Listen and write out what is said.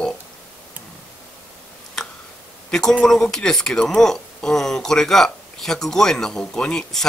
で、今後の動きですけども、これが105円の方向に再